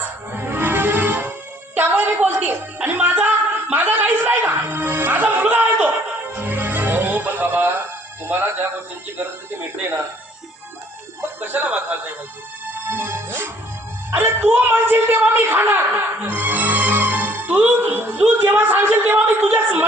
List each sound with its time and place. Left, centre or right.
0.0 s music: right
2.8 s a sound: right
11.3 s speech: right
12.8 s music: right
14.1 s speech: right